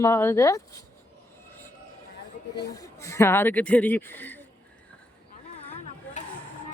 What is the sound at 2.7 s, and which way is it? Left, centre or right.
Speech, centre.